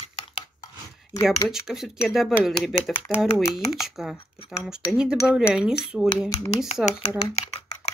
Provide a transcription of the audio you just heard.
Яблочко все-таки я добавила, ребята, второе яичко, потому что не добавляю ни соли, ни сахара.